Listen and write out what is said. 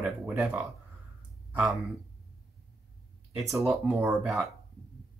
Whatever, whatever. It's a lot more about